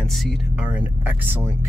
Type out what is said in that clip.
And seat are in excellent